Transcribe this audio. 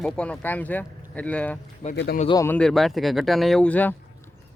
બપોરનો ટાઈમ છે એટલે. બાકી તમે જુઓ, મંદિર બહારથી કંઈ ઘટે નહીં એવું છે.